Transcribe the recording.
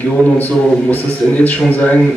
Und so, muss das denn jetzt schon sein?